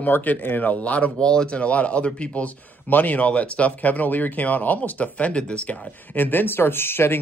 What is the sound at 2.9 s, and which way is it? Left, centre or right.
Speech, left.